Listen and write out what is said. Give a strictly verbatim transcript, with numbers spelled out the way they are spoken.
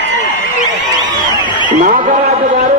నాగరాజు గారు.